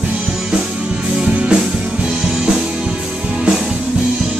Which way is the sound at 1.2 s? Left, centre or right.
Right.